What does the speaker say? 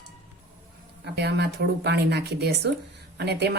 આપણે આમાં થોડું પાણી નાખી દેશું અને તેમાં.